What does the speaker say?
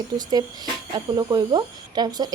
এইটো step follow কৰিব। তাৰপিছত।